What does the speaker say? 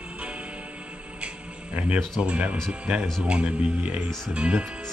And if so, that is going to be a